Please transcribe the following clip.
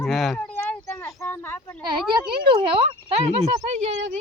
હા. હજી એક ઈંડું હે હો, ત્રણ બસા થઈ જાય.